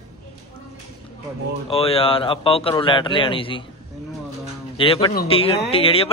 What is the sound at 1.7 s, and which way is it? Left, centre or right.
Speech, centre.